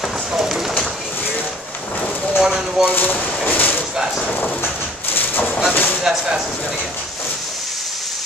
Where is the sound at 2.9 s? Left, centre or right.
Left.